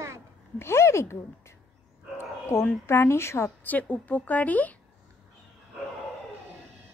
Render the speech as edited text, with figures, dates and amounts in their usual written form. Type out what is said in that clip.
Very good. কোন প্রাণী সবচেয়ে উপকারী?